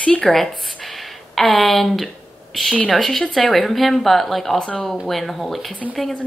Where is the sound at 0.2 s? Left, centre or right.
Centre.